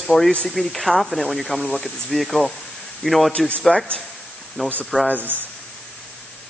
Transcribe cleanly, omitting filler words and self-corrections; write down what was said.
For you, so you can be confident when you're coming to look at this vehicle. You know what to expect. No surprises.